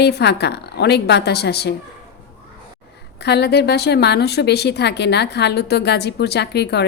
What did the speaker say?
ফাঁকা, অনেক বাতাস আসে। খালাদের বাসায় মানুষও বেশি থাকে না, খালু তো গাজীপুর চাকরি করে।